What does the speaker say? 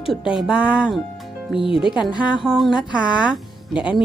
จุดใดบ้าง มีอยู่ด้วยกัน 5 ห้องนะคะ เดี๋ยวแอดมิน